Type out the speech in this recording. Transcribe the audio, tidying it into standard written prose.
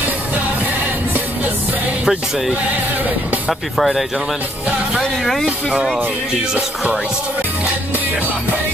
Friggsy. Happy Friday, gentlemen. Friday rain. Oh, Jesus Christ.